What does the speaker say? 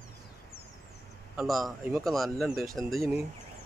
അണ്ടാ ഇമൊക്കെ നല്ല ഉണ്ട്. പക്ഷെ എന്താ ചെയ്യണ്?